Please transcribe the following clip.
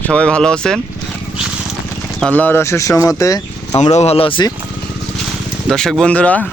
সবাই ভালো আছেন। আল্লাহর অশেষ রহমতে আমরাও ভালো আছি। দর্শক বন্ধুরা,